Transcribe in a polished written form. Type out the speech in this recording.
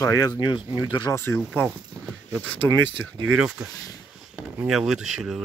А я не удержался и упал. И вот в том месте, где веревка, меня вытащили.